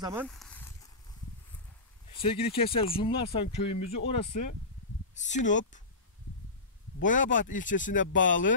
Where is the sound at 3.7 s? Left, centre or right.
Left.